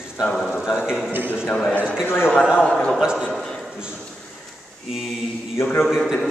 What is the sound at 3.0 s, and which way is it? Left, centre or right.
Speech, centre.